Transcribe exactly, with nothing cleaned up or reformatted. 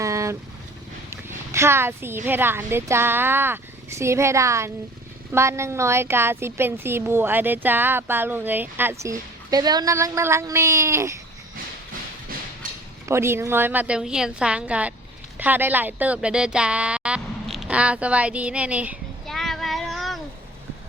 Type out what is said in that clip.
ทาสีเพดานเด้อจ้า สีเพดานบ้านนางน้อยกาสีเป็นสีบัวเด้อจ้าปลาลุงเอ้ยอาจสีเบลๆน่ารักน่ารักแน่ พอดีนางน้อยมาแต่โรงเรียนสร้างกันทาได้หลายเติบแล้วเด้อจ้า อ่าสบายดีแน่นี่ จ้าไปลง